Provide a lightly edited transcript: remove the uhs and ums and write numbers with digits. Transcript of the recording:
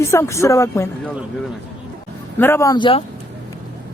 Kusura bakmayın. Rica ederim, ne demek. Merhaba amca.